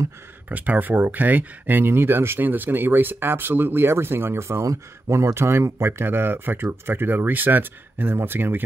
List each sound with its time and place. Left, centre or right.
0.5 s speech: centre